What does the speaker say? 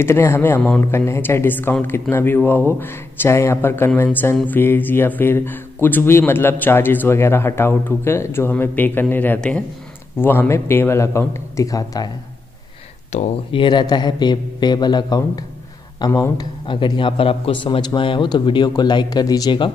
कितने हमें अमाउंट करने हैं, चाहे डिस्काउंट कितना भी हुआ हो, चाहे यहाँ पर कन्वेंशन फीस या फिर कुछ भी मतलब चार्जेस वगैरह हटा उठू के जो हमें पे करने रहते हैं वो हमें पेबल अकाउंट दिखाता है। तो ये रहता है payable account amount. अगर यहाँ पर आपको समझ में आया हो तो वीडियो को लाइक कर दीजिएगा।